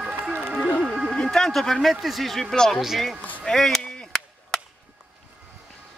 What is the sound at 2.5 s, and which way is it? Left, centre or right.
Speech, centre.